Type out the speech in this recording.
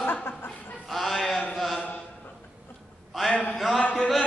I have not given.